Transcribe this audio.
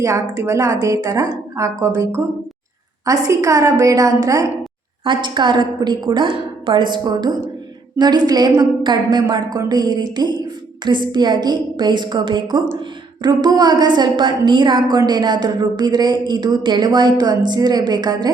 ಹಾಕ್ತೀವಲ್ಲ, ಅದೇ ಥರ ಹಾಕ್ಕೋಬೇಕು. ಹಸಿ ಖಾರ ಬೇಡ ಅಂದರೆ ಅಚ್ಚ ಖಾರದ ಪುಡಿ ಕೂಡ ಬಳಸ್ಬೋದು. ನೋಡಿ, ಫ್ಲೇಮ್ ಕಡಿಮೆ ಮಾಡಿಕೊಂಡು ಈ ರೀತಿ ಕ್ರಿಸ್ಪಿಯಾಗಿ ಬೇಯಿಸ್ಕೋಬೇಕು. ರುಬ್ಬುವಾಗ ಸ್ವಲ್ಪ ನೀರು ಹಾಕ್ಕೊಂಡು ಏನಾದರೂ ರುಬ್ಬಿದರೆ ಇದು ತೆಳುವಾಯಿತು ಅನಿಸಿದರೆ ಬೇಕಾದರೆ.